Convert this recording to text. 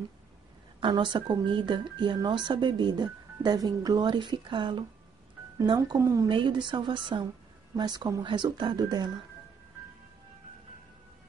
A nossa comida e a nossa bebida devem glorificá-lo, não como um meio de salvação, mas como resultado dela.